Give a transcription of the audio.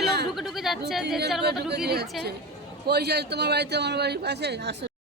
লোক ঢুকে ঢুকে যাচ্ছে, যে যার মতো ঢুকিয়ে দিচ্ছে। পয়সা তোমার বাড়িতে, আমার বাড়ির পাশে আসো।